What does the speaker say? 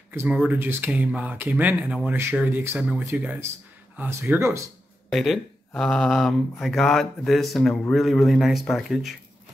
Because my order just came in and I want to share the excitement with you guys. So here goes. Excited. I got this in a really, really nice package.